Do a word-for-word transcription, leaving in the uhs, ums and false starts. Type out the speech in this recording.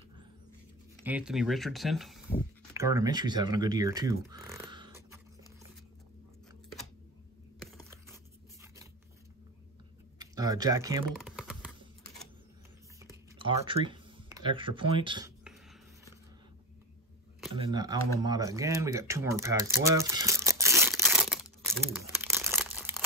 Anthony Richardson. Gardner Minshew's having a good year, too. Uh, Jack Campbell. Autry. Extra points. And then uh, Alma Mata again. We got two more packs left. Ooh.